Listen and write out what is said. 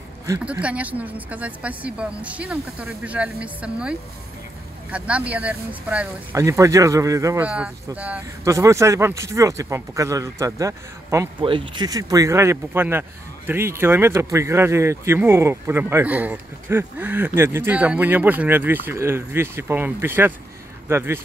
Тут, конечно, нужно сказать спасибо мужчинам, которые бежали вместе со мной. Одна бы я, наверное, не справилась. Они поддерживали, да, вас? Да, да. То есть вы, кстати, по-моему, четвертый, по-моему, показали результат, да? По-моему, чуть-чуть поиграли, буквально 3 километра поиграли Тимуру Пономареву. Нет, не 3, там не больше, у меня 200, по-моему, 50. Да, 200.